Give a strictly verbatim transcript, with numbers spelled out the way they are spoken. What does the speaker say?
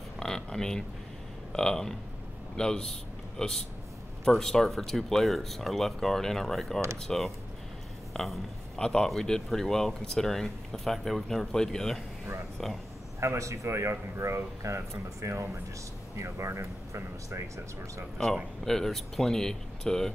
I, I mean, um, that was a first start for two players, our left guard and our right guard. So um, I thought we did pretty well considering the fact that we've never played together. Right. So, how much do you feel like y'all can grow kind of from the film and just, you know, learning from the mistakes, that sort of stuff this week? Oh, there, there's plenty to